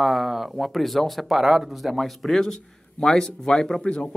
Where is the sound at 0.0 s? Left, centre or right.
Centre.